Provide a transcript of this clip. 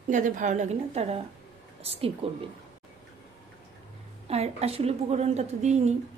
যাদের ভালো লাগে না তারা স্কিপ করবেন। আর আসল উপকরণটা তো দিইনি।